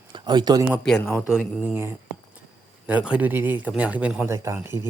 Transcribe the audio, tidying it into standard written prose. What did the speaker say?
เอาอีกตัวหนึ่งมาเปลี่ยนเอาตัวหนึ่งไง เดี๋ยวค่อยดูดีๆกับแนวที่เป็นความแตกต่างที่